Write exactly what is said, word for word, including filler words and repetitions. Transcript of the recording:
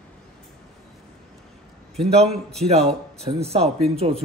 屏东耆老陈少斌做出。